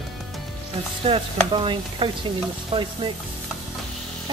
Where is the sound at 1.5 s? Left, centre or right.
Centre.